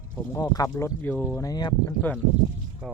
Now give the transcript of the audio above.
ผมก็ขับรถอยู่ในนี้ครับเพื่อนๆก็